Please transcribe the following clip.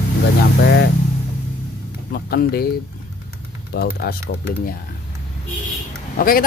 Nggak nyampe neken di baut as koplingnya. Oke, kita.